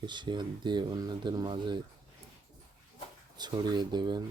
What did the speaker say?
Share দিয়ে অন্যদের মাঝে ছড়িয়ে দেবেন।